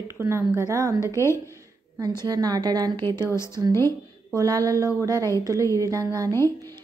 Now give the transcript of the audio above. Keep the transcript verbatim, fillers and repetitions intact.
పెట్టుకున్నాం కదా, అందుకే మంచిగా నాటడానికి అయితే వస్తుంది. పొలాలలో కూడా రైతులు ఈ విధంగానే.